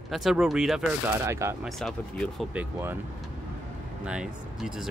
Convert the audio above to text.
That's a Rorida variegata. I got myself a beautiful big one. Nice. You deserve.